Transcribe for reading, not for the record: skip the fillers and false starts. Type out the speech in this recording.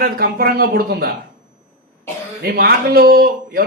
అది కంపరంగా పుడుతుందా? నీ మాటలు?